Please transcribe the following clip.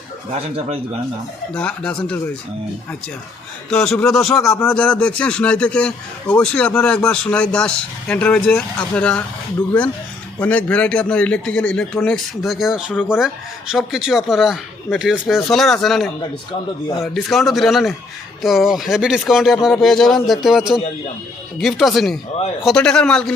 Das enterprise দোকানের নাম। Das enterprise. আচ্ছা, তো সুপ্রিয় দর্শক, আপনারা যারা দেখছেন সোনাই থেকে, অবশ্যই আপনারা একবার সোনাই দাস এন্টারপ্রাইজে আপনারা ঢুকবেন। অনেক ভ্যারাইটি আপনার ইলেকট্রিক্যাল, ইলেকট্রনিক্স থেকে শুরু করে সব কিছু আপনারা মেটেরিয়ালস পেয়ে। সোলার আছে না? আমরা ডিসকাউন্টও দিই। ডিসকাউন্টও দিলে না নি? তো হেভি ডিসকাউন্টে আপনারা পেয়ে যাবেন, দেখতে পাচ্ছেন। গিফট আছে নি? কত টাকার মাল কিনলে?